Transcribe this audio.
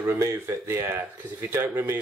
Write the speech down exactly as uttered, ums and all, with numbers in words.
Remove it, the air, because if you don't remove